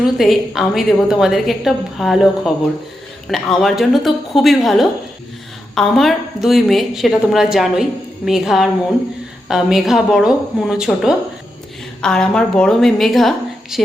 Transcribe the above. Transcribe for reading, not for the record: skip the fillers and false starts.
শুরুতেই আমি দেবো তোমাদেরকে একটা ভালো খবর, মানে আমার জন্য তো খুবই ভালো। আমার দুই মেয়ে, সেটা তোমরা জানোই, মেঘা আর মন। মেঘা বড়, মনু ছোট। আর আমার বড় মেয়ে মেঘা, সে